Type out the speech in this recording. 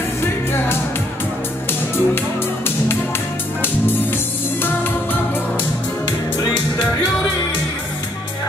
Mamo, mamo, brinda.